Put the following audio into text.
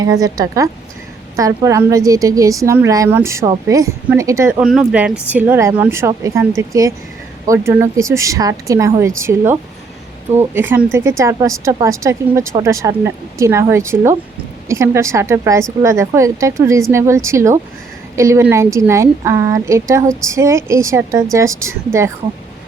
1000 টাকা। তারপর আমরা যেটা গিয়েছিলাম রায়মন্ড শপে, মানে এটা অন্য ব্র্যান্ড ছিল রায়মন্ড শপ। এখান থেকে ওর জন্য কিছু শার্ট কেনা হয়েছিল। তো এখান থেকে 4-5টা, 5টা কিংবা 6টা শার্ট কেনা হয়েছিল। এখানকার শার্টের প্রাইসগুলো দেখো, এটা একটু রিজনেবল ছিল, 1199। আর এটা হচ্ছে এই শার্টটা জাস্ট দেখো।